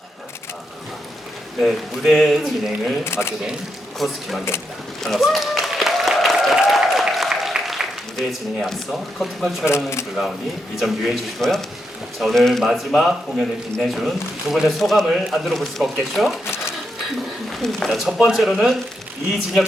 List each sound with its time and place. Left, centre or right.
1.6 s speech: centre
3.0 s speech: left
3.9 s speech: centre
5.0 s applause: centre
8.6 s speech: centre
9.6 s speech: left
10.8 s speech: centre
17.6 s speech: centre
18.0 s speech: centre